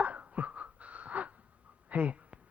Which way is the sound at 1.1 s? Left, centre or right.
Right.